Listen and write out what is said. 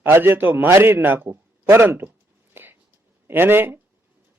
આજે તો મારી જ નાખું. પરંતુ એને